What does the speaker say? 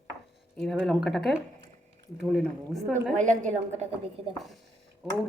এইভাবে লঙ্কাটাকে ডলে নেবো, বুঝতে পারলে? ভয় লাগছে লঙ্কাটাকে দেখে, দেখো। ও।